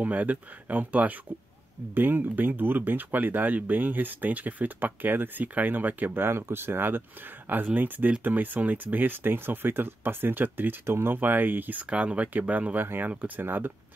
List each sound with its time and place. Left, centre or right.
0.0 s speech: right
11.9 s speech: right
12.3 s speech: right
12.8 s speech: right